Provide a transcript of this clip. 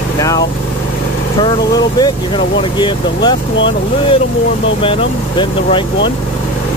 Now, turn a little bit. You're going to want to give the left one a little more momentum than the right one.